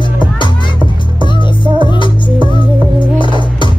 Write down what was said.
It's so easy to you.